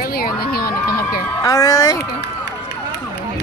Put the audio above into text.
Earlier, and then he wanted to come up here. Oh, really?